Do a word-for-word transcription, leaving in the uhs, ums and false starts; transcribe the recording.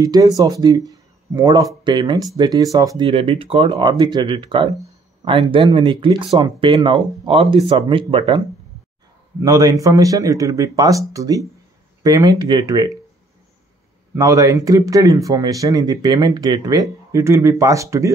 Details of the mode of payments, that is of the debit card or the credit card, and then when he clicks on pay now or the submit button, now the information it will be passed to the payment gateway. Now the encrypted information in the payment gateway, it will be passed to the